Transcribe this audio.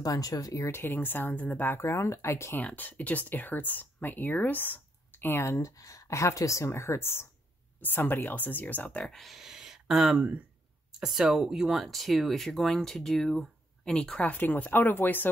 A bunch of irritating sounds in the background. I can't. It hurts my ears, and I have to assume it hurts somebody else's ears out there. So you want to, if you're going to do any crafting without a voiceover,